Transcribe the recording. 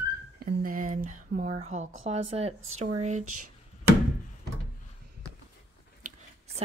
And then more hall closet storage.